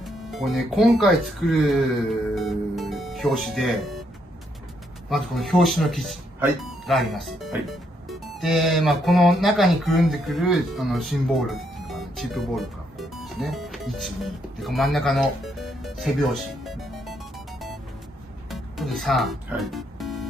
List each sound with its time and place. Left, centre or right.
0.0 s speech: centre
5.1 s speech: centre
18.5 s music: centre